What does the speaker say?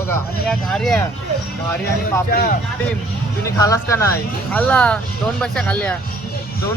बघा. आणि या घाऱ्या. घारी आणि पापडी. टीम, तुम्ही खालास का नाही? खाल्ला, दोन बशा खाल्ल्या. दोन.